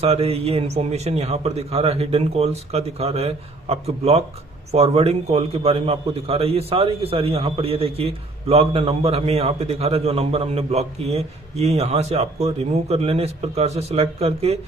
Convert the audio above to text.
सारे ये इन्फॉर्मेशन यहाँ पर दिखा रहा है, हिडन कॉल्स का दिखा रहा है, आपके block forwarding call के बारे में आपको दिखा रहा है। ये सारी की सारी यहाँ पर ये देखिए ब्लॉक्ड नंबर हमें यहाँ पे दिखा रहा है, जो नंबर हमने ब्लॉक किए हैं ये यहाँ से आपको रिमूव कर लेने इस प्रकार से सिलेक्ट करके।